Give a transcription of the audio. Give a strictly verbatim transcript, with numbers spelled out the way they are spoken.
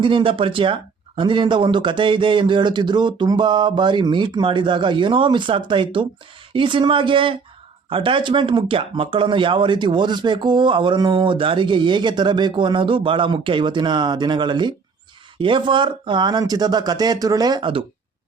ಅಂದಿನಿಂದ ಪರಿಚಯ, ಅಂದಿನಿಂದ ಒಂದು ಕತೆ ಇದೆ ಎಂದು ಹೇಳುತ್ತಿದ್ದರು. ತುಂಬ ಬಾರಿ ಮೀಟ್ ಮಾಡಿದಾಗ ಏನೋ ಮಿಸ್ ಆಗ್ತಾ ಇತ್ತು. ಈ ಸಿನಿಮಾಗೆ ಅಟ್ಯಾಚ್ಮೆಂಟ್ ಮುಖ್ಯ. ಮಕ್ಕಳನ್ನು ಯಾವ ರೀತಿ ಓದಿಸಬೇಕು, ಅವರನ್ನು ದಾರಿಗೆ ಹೇಗೆ ತರಬೇಕು ಅನ್ನೋದು ಭಾಳ ಮುಖ್ಯ ಇವತ್ತಿನ ದಿನಗಳಲ್ಲಿ. ಎ ಫಾರ್ ಆನಂದ್ ಚಿತ್ರದ ಕಥೆಯ ತಿರುಳೇ ಅದು.